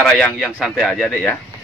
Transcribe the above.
Yang santai aja deh ya.